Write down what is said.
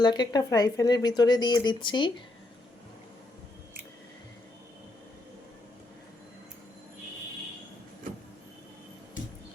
একটা ফ্রাই প্যানের ভিতরে দিয়ে দিচ্ছি।